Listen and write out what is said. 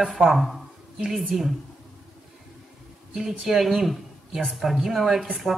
Триптофан, и лизин, и литионин, и аспаргиновая кислота.